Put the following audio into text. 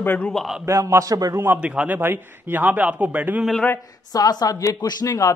Bedroom, master bedroom आप दिखा दें भाई, यहाँ पे आपको बेड भी मिल रहा है, साथ साथ ये कुशनिंग।